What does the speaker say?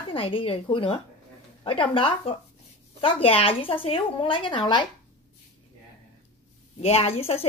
Cái này đi rồi khui nữa. Ở trong đó có gà với xá xíu, muốn lấy cái nào lấy? Gà với xá xíu.